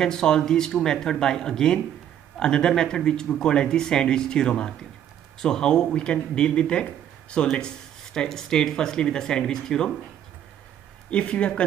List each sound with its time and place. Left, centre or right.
0.0 s speech: centre
11.1 s speech: centre